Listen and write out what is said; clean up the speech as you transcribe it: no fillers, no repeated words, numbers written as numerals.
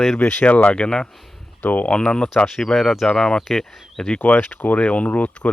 এর বেশি আর লাগে না। তো অন্যান্য চাষি ভাইরা যারা আমাকে রিকোয়েস্ট করে অনুরোধ করে।